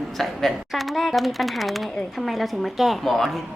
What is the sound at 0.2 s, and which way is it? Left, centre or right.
A woman's voice, centre.